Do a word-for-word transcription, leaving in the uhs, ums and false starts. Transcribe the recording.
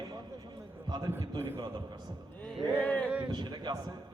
তাদেরকে তৈরি করা দরকার ছিল, কিন্তু সেটা কি আছে?